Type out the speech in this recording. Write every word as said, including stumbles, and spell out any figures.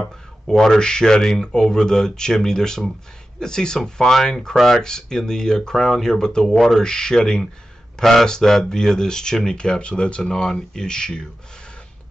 Water shedding over the chimney. There's some, you can see some fine cracks in the uh, crown here, but the water is shedding past that via this chimney cap, so that's a non-issue.